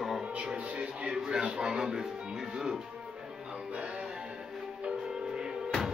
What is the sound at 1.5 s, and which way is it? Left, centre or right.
Speech, centre.